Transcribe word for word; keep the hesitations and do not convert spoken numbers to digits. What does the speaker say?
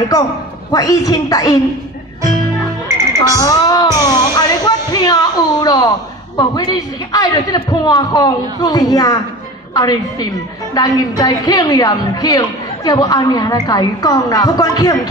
讲，我已经答应。哦，按呢我听有咯，莫非你是爱著这个潘公子？是啊。啊，你是，人毋知肯也毋肯，要无阿娘来共伊讲啦。不管肯毋。